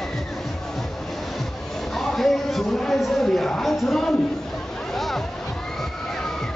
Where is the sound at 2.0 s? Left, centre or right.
Centre.